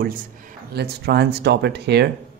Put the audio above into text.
Let's try and stop it here.